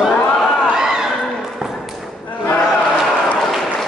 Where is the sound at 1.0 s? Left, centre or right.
Centre.